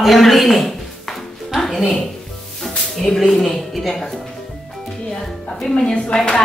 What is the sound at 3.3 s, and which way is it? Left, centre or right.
Speech, centre.